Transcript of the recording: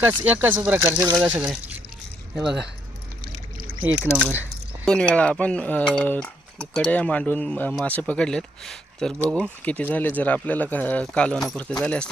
एकाच प्रकारचे बघा सगळे. हे बघा, एक नंबर. दोन वेळा आपण कड्या मांडून मासे पकडलेत. तर बघू किती झाले. जर आपल्याला कालवणापुरते झाले असतील.